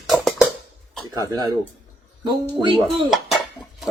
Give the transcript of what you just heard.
ที่ขาดไม่ได้ลูก ปุ้ยกุ้ง